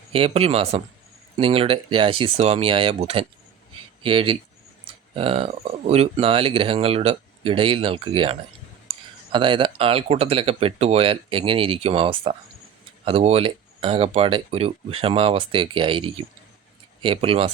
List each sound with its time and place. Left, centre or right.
0.1 s speech: right